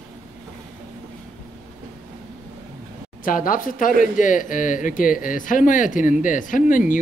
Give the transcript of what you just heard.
자, 랍스타를 이제 이렇게 삶아야 되는데, 삶는 이유.